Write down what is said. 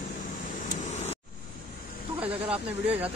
तो गाइस अगर आपने वीडियो यहाँ